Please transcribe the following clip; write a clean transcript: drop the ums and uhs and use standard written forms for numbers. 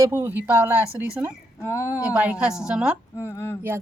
এইবোৰ শিপা ওলাই আছে, দেখিছেনে? এই বাৰিষা ছিজনত। ইয়াক।